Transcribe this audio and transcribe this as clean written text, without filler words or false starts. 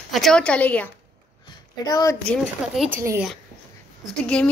अच्छा वो चले गया बेटा, वो जिम छोड़ के ही चले गया। उसकी गेम।